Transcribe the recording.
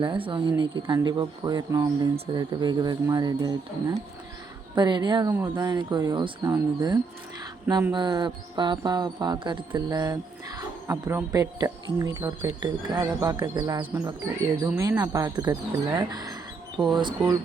So இன்றைக்கி கண்டிப்பாக போயிடணும் அப்படின்னு சொல்லிட்டு வேக வேகமாக ரெடி ஆகிட்டேங்க. இப்போ ரெடி ஆகும்போது தான் எனக்கு ஒரு யோசனை வந்தது. நம்ம பாப்பாவை பார்க்கறதில்ல, அப்புறம் பெட்டு, எங்கள் வீட்டில் ஒரு பெட்டு இருக்குது, அதை பார்க்கறதில்ல, ஹஸ்பண்ட் பார்க்கறதில்ல, எதுவுமே நான் பார்த்துக்கறதில்ல. இப்போது ஸ்கூல்.